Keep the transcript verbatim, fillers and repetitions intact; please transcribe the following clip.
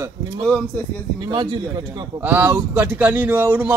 Huyo msee siwezi Ni maji ilikatika kwa Ah, katika nini wewe?